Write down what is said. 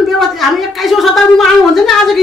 व्यवस्था हामी 21औँ शताब्दीमा आयौँ भन्छ नि आजको।